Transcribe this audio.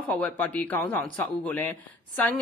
Forward Party ခေါင်းဆောင် 6 ဦးကိုလည်း ဆိုင်း